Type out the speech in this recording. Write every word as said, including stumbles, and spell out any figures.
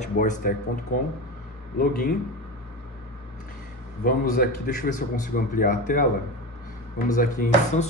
boystech ponto com, login. Vamos aqui, deixa eu ver se eu consigo ampliar a tela. Vamos aqui em Samsung.